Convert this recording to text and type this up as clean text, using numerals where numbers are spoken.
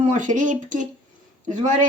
Може, рібки зварити.